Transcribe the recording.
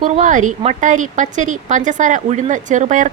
കുറുവ അരി, മട്ടാരി, പച്ചരി, പഞ്ചസാര, ഉഴുന്ന്, ചെറുപയർ,